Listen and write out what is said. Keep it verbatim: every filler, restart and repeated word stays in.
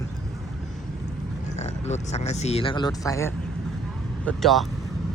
รถสังกะสีแล้วก็รถไฟอะ รถจอ